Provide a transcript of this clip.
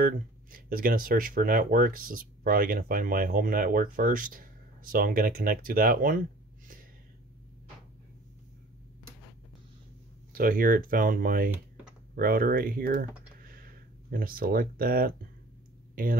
It's going to search for networks. It's probably going to find my home network first. So I'm going to connect to that one. So here it found my router right here. I'm going to select that, and